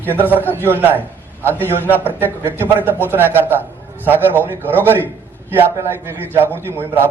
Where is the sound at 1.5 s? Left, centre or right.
Right.